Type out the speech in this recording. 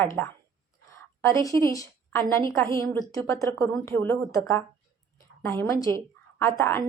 काढला. अरे शिरीष, अण्णांनी काही मृत्युपत्र करून ठेवलं होतं का? नाही म्हणजे आता.